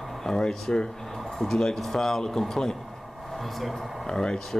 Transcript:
All right, sir. Would you like to file a complaint? No, sir. All right, sir.